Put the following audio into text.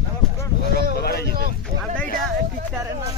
রক্ত বাড়াই যেতে।